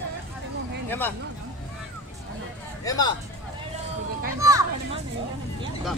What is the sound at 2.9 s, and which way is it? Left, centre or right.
Speech, centre.